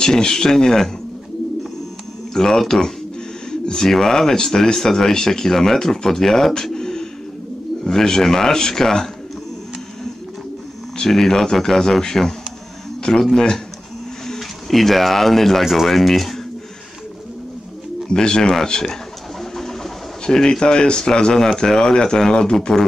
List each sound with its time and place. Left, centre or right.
0.0 s speech: centre
2.3 s speech: centre
3.9 s speech: centre
6.5 s bird: centre
7.8 s speech: centre
11.0 s speech: centre
13.2 s speech: centre
15.6 s speech: centre
18.0 s speech: centre